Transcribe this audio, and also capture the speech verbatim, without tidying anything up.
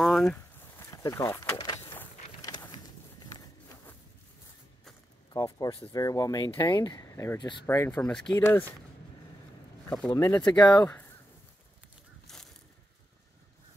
On the golf course. Golf course is very well maintained. They were just spraying for mosquitoes a couple of minutes ago.